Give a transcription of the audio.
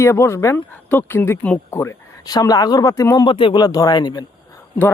বসবেন দক্ষিণ দিক মুখ করে, সামনে আগরবাতি মোমবাতি এগুলো ধরায় নেবেন।